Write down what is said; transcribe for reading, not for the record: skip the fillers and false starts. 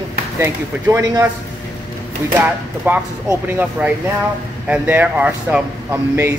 Thank you for joining us. We got the boxes opening up right now, and there are some amazing.